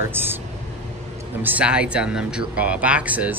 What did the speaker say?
Them sides on them boxes.